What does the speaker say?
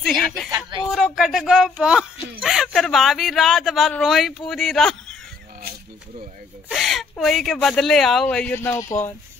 पूरो कट गो फोन। फिर भाभी रात भर रोई, पूरी रात। हाँ, दूसरो आएगा। वही के बदले आओ वही नओ फोन।